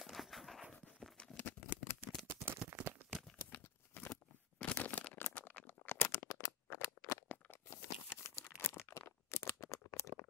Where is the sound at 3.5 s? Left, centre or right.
Left.